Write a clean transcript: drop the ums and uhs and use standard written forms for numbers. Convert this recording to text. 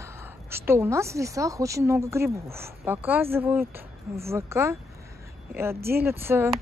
Что у нас в лесах очень много грибов. Показывают в ВК, делятся.